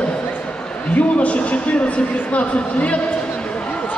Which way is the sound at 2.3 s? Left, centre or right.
Left.